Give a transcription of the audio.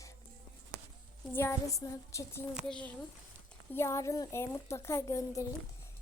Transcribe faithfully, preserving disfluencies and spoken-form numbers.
Yarın Snapchat'i indiririm. Yarın e, mutlaka gönderin.